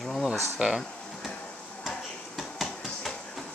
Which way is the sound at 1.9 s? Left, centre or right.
Centre.